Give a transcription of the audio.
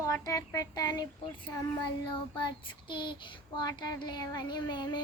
Water పెట్టాను. ఇప్పుడు సమ్మర్లో బర్డ్స్కి వాటర్ లేవని మేమే.